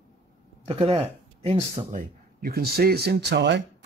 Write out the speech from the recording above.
Look at that, instantly. You can see it's in Thai.